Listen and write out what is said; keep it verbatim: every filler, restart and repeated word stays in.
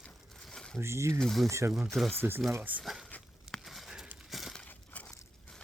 Zdziwiłbym się, jakbym teraz coś znalazł.